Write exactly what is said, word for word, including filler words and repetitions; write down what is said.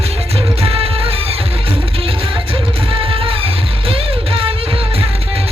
తీర్చిందా, కునుకే మార్చిందా, ఈ గాలిలో రాగాలు.